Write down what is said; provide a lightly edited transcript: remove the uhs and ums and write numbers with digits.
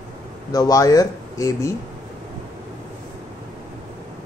The wire AB.